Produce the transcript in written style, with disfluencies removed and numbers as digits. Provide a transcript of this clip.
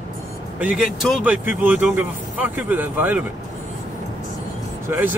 And you're getting told by people who don't give a fuck about the environment. So it is.